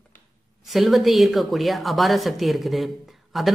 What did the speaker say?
செல்வத்தை ஈர்க்கக்கூடிய அபார சக்தி இருக்குது.